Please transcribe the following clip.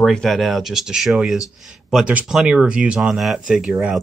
Break that out just to show you. But there's plenty of reviews on that figure out.